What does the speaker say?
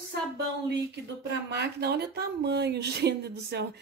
Sabão líquido pra máquina, olha o tamanho, gente do céu.